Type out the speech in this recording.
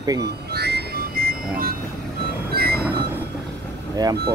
Ping. Ayan. Ayan po.